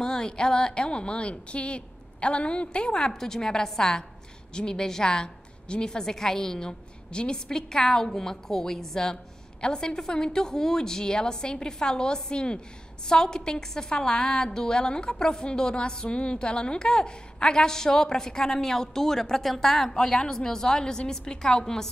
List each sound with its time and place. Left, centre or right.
0.0 s a woman's voice: centre
3.1 s a woman's voice: centre